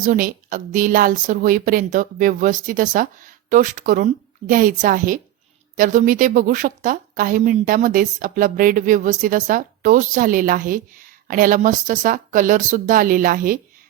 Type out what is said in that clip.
बाजूने अगदी लालसर होईपर्यंत व्यवस्थित असा टोस्ट करून घ्यायचा आहे. तर तुम्ही ते बघू शकता, काही मिनिटांमध्येच आपला ब्रेड व्यवस्थित असा टोस्ट झालेला आहे आणि याला मस्त असा कलरसुद्धा आलेला आहे.